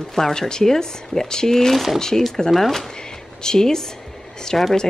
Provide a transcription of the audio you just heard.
Flour tortillas. We got cheese and cheese because I'm out. Cheese, strawberries. I